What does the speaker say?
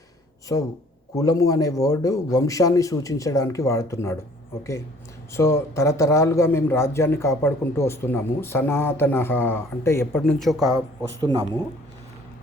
So కులము అనే word వంశాన్ని సూచించడానికి వాడుతున్నాడు. ఓకే, సో తరతరాలుగా మేము రాజ్యాన్ని కాపాడుకుంటూ వస్తున్నాము. సనాతన అంటే ఎప్పటి నుంచో వస్తున్నాము.